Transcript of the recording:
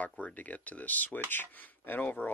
Awkward to get to this switch, and overall.